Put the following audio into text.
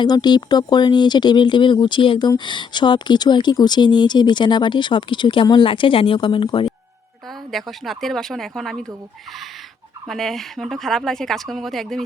একদম tip top করে নিয়েছে, টেবিল টেবিল গুছিয়ে একদম সব কিছু আর কি গুছিয়ে নিয়েছে, বিছানা পাটি সব কিছু। কেমন লাগছে জানিও কমেন্ট করে। দেখো রাতের বাসন এখন আমি ধোবো, মানে মনটা খারাপ লাগছে, কাজকর্ম করতে একদম।